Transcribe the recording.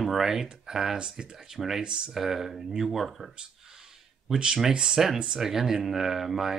rate as it accumulates new workers, which makes sense again in my